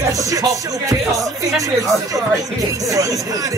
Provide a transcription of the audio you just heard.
I'm sorry.